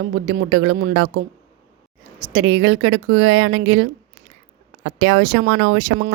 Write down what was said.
ബുദ്ധിമുട്ടുകളും ഉണ്ടാക്കും. സ്ത്രീകൾക്കെടുക്കുകയാണെങ്കിൽ അത്യാവശ്യം മനോവിഷമങ്ങൾ.